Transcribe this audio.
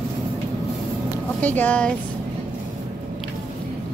Oke guys.